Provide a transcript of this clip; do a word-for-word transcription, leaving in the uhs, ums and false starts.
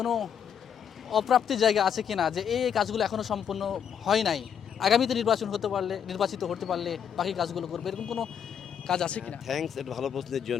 কোনো অপ্রাপ্তির জায়গা আছে কিনা যে এই এই কাজগুলো এখনও সম্পূর্ণ হয় নাই, আগামীতে নির্বাচন হতে পারলে, নির্বাচিত হতে পারলে বাকি কাজগুলো করবে, এরকম কোনো কাজ আছে কিনা? Thanks, এটা ভালো প্রশ্নের জন্য।